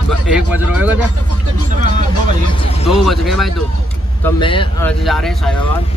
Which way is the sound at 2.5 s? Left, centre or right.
Centre.